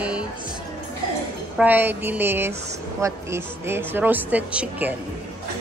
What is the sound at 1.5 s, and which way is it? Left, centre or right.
Speech, centre.